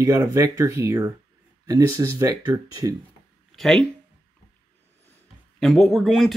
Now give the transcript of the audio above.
You got a vector here, and this is vector 2, okay? And what we're going to